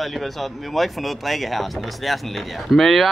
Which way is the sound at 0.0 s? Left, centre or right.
Centre.